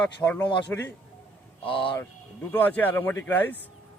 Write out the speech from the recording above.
স্বর্ণ মাসুরি, আর দুটো আছে অ্যারোমেটিক রাইস।